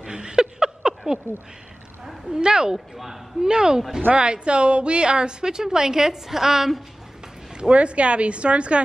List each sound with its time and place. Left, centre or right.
0.0 s a sound: right
2.3 s a woman's voice: right
7.7 s a woman's voice: right